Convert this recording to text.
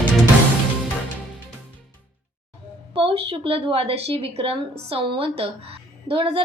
पौष शुक्ल द्वादशी, विक्रम संवत 2000.